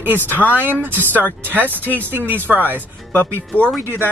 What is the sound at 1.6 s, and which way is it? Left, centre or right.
Speech, left.